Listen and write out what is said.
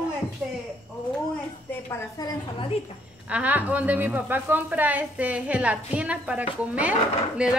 Para hacer ensaladita. Ajá, donde mi papá compra gelatinas para comer, le da.